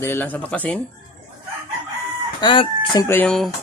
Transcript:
Dali lang sa baklasin. At siyempre yung